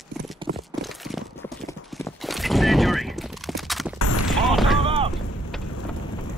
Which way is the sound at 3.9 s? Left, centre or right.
Left.